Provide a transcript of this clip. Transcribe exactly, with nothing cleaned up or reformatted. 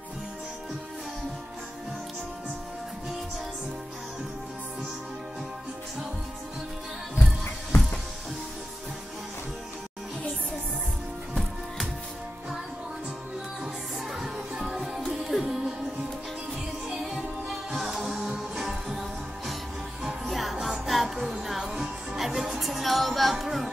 Yeah, about that Bruno. I really to know about Bruno.